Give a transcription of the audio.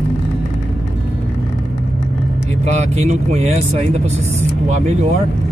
E para quem não conhece ainda, para você se situar melhor,